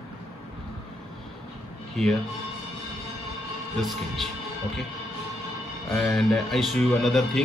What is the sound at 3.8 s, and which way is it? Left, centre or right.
Speech, centre.